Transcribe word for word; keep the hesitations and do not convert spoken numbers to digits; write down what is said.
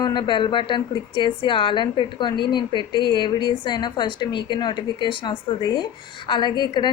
ఉన్న bell button click చేసి all అని పెట్టుకోండి. నేను పెట్టే ఏ వీడియోస్ అయినా ఫస్ట్ మీకే నోటిఫికేషన్ వస్తుంది. అలాగే ఇక్కడ.